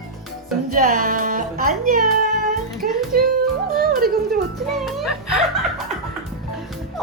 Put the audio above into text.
공주야, 안녕. 공주, 아, 우리 공주 멋지네.